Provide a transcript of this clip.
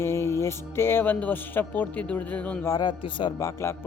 ಎಷ್ಟೇ ಒಂದು ವರ್ಷ ಪೂರ್ತಿ ದುಡಿದ್ರೂ ಒಂದು ವಾರ 10 ದಿವಸ ಅವ್ರು ಬಾಗ್ಲು.